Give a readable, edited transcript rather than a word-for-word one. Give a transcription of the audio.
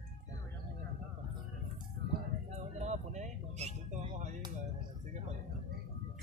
¿A dónde la vamos a poner? Al ratito vamos a ir, sigue para allá.